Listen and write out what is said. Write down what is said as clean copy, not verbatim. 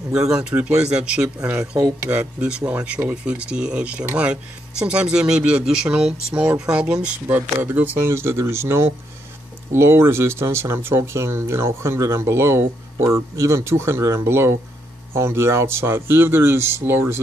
We are going to replace that chip, and I hope that this will actually fix the HDMI. Sometimes there may be additional smaller problems, but the good thing is that there is no low resistance, and I'm talking, you know, 100 and below, or even 200 and below on the outside. If there is low resistance,